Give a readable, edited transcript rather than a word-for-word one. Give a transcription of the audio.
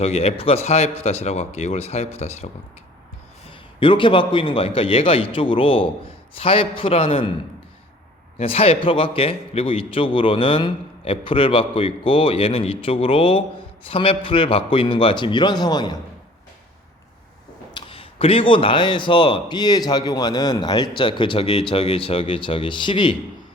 F가 4F 다시라고 할게. 이걸 4F 다시라고 할게. 이렇게 받고 있는 거야. 그러니까 얘가 이쪽으로 4F라는 그냥 4F라고 할게. 그리고 이쪽으로는 F를 받고 있고 얘는 이쪽으로 3F를 받고 있는 거야. 지금 이런 상황이야. 그리고 나에서 B에 작용하는 알짜 그 저기 실이.